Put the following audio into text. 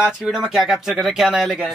आज की वीडियो में क्या कैप्चर कर रहे हैं, क्या नया लेके आए?